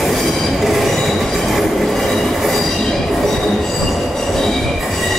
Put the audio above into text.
(no speech)